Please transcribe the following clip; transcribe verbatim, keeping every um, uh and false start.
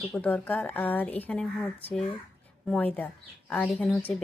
দরকার। আর এখানে হচ্ছে ময়দা, আর এখানে হচ্ছে।